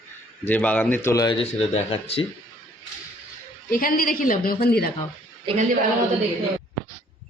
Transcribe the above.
যে বাগান দিয়ে তোলা হয়েছে সেটা দেখাচ্ছি। এখান দিয়ে দেখি লাভ নেই, ওখান দিয়ে দেখাও, এখান দিয়ে ভালো মতো দেখতে।